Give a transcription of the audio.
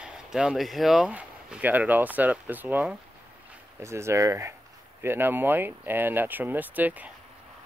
Down the hill, we got it all set up as well. This is our Vietnam White and Natural Mystic.